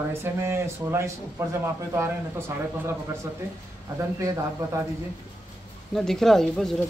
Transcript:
ऐसे में 16 इंच ऊपर से मापे तो आ रहे हैं, नहीं तो 15.5 पकड़ सकते। अदन पे दांत बता दीजिए। ना दिख रहा है ये बस जरा।